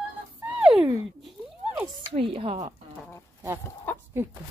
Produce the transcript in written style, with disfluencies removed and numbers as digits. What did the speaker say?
Food! Yes, sweetheart. That's a good girl.